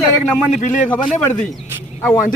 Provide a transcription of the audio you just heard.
એક નંબરની પીલી એ ખબર નહીં પડતી. આ વાંધી.